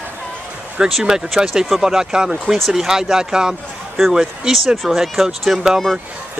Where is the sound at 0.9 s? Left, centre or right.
Centre.